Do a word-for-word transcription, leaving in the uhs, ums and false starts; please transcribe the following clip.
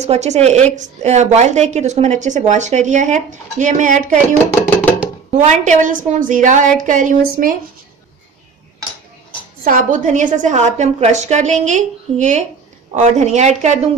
इसको अच्छे से एक बॉयल देख के तो उसको मैंने अच्छे से वॉश कर लिया है। ये मैं ऐड कर रही हूँ। One table spoon ज़ीरा ऐड कर रही हूँ इसमें। साबुत धनिया से हाथ पे हम क्रश कर लेंगे ये, और धनिया ऐड कर दूंगी।